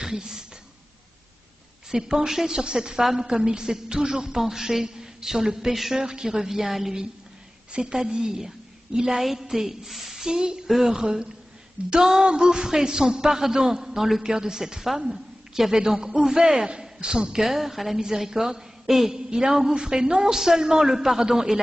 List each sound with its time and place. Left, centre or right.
0.0 s a sound: centre
1.9 s a woman's voice: centre
9.2 s a woman's voice: centre
10.3 s a woman's voice: right
11.9 s a woman's voice: right
17.4 s a woman's voice: centre